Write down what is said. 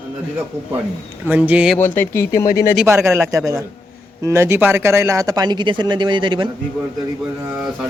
नदीला खूप पाणी आहे. म्हणजे हे बोलतायत की इथे मध्ये नदी पार करायला लागते आपल्याला. नदी पार करायला आता पाणी किती असेल नदीमध्ये तरी पण? नदीवर तरी पण.